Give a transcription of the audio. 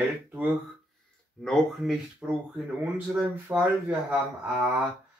Durch noch nicht Bruch in unserem Fall. Wir haben a.